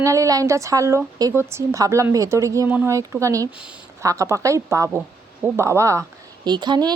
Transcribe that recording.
Finally লাইনটা ছাড়লো, এগোচ্ছি। ভাবলাম ভেতরে গিয়ে মনে হয় একটুখানি ফাঁকা ফাঁকাই পাবো। ও বাবা, এখানে।